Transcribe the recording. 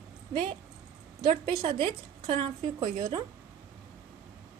Ve 4-5 adet karanfil koyuyorum.